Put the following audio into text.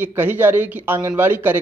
ये कही जा रही है कि आंगनबाड़ी।